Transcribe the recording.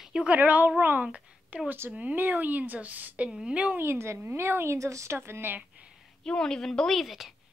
You got it all wrong. There was millions of and millions and millions of stuff in there. You won't even believe it.